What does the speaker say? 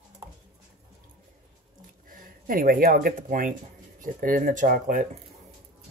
Anyway, y'all get the point. Dip it in the chocolate.